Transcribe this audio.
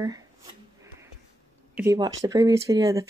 If you watched the previous video, the